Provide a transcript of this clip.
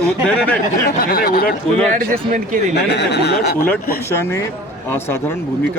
नाही, नाही, नाही, नाही, नाही, उलट उलट ॲडजस्टमेंट केलेली. नाही, नाही, नाही, उलट उलट पक्षाने साधारण भूमिका.